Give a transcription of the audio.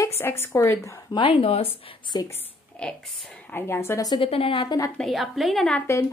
6x squared minus 6x. Ayan. So, nasagutan na natin at nai-apply na natin.